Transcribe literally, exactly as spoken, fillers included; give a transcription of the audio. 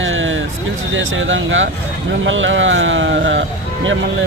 Skills చేసే విధంగా మిమ్మల్ని మిమ్మల్ని.